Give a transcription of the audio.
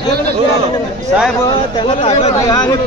साहेब, त्यांना ताब्यात घ्या आणि.